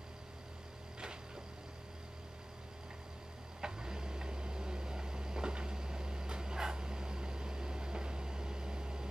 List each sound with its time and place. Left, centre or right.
3.6 s vehicle: centre